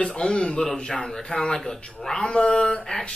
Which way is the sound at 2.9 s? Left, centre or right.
Left.